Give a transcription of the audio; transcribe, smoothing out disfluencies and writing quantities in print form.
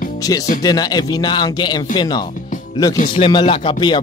Chits for dinner every night, I'm getting thinner. Looking slimmer like I be a